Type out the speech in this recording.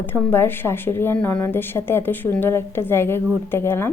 প্রথমবার শাশুড়ি আর ননদের সাথে এত সুন্দর একটা জায়গায় ঘুরতে গেলাম।